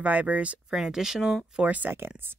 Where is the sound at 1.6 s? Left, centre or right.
Right.